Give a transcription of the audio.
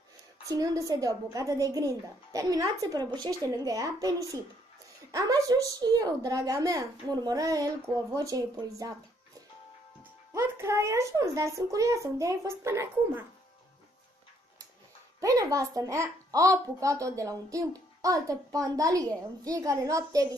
Ținându-se de o bucată de grindă. Terminat, se prăbușește lângă ea pe nisip. Am ajuns și eu, draga mea, murmură el cu o voce epuizată. Văd că ai ajuns, dar sunt curioasă, unde ai fost până acum? Pe nevastă mea a apucat-o de la un timp altă pandalie. În fiecare noapte.